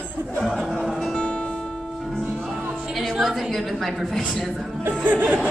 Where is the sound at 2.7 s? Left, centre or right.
Centre.